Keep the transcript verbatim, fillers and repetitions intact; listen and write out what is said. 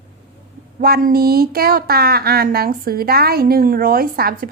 วันนี้แก้วตาอ่านหนังสือได้ หนึ่งร้อยสามสิบ